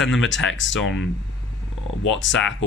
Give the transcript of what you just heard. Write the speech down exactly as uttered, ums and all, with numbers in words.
Send them a text on WhatsApp.